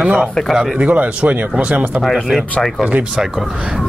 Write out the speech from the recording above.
No, digo la del sueño. ¿Cómo se llama esta aplicación? Sleep Cycle. Sleep Cycle.